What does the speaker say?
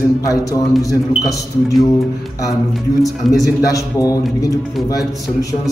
Python, using Looker Studio, and we built amazing dashboard. We begin to provide solutions.